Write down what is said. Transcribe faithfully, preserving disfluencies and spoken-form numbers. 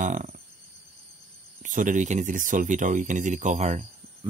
so that we can easily solve it or we can easily cover.